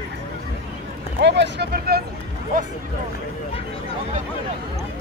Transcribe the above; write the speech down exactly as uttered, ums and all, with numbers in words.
O başka birden. Bas.